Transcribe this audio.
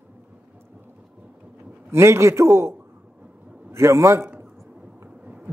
Neylitu,